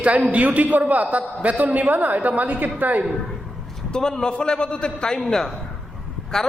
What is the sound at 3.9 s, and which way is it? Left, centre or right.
A man's voice, centre.